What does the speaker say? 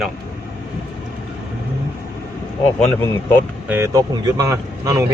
น้อง โอ้ฝนเพิ่งตกตกเพิ่งหยุดมั้งอะน้องหนู